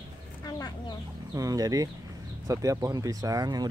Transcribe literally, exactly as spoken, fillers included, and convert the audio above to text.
Anaknya. Hmm, jadi setiap pohon pisang yang